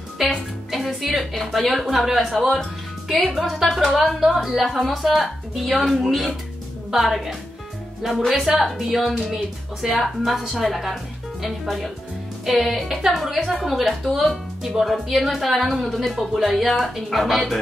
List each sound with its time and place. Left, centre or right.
0.2 s music: centre
0.7 s speech: centre